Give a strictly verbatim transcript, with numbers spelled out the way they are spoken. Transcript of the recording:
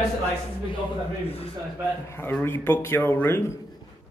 Like, since we got that room, it's just got bed. I'll rebook your room.